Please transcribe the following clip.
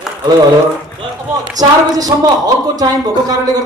Hello hello. अब 4 बजेसम्म हलको टाइम भएको कारणले गर्दा।